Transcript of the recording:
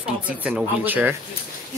Seats and no wheelchair.